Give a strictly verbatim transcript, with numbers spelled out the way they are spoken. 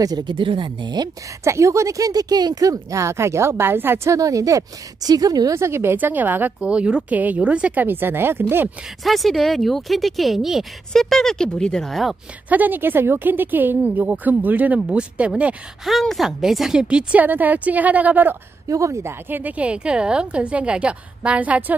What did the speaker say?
이렇게 늘어났네. 자, 요거는 캔디케인 금 아, 가격 만 사천 원인데 지금 요 녀석이 매장에 와갖고 요렇게 요런 색감이잖아요. 근데 사실은 요 캔디케인이 새빨갛게 물이 들어요. 사장님께서 요 캔디케인 요거 금 물드는 모습 때문에 항상 매장에 비치하는 다육 중에 하나가 바로 요겁니다. 캔디케인 금 금색 가격 만 사천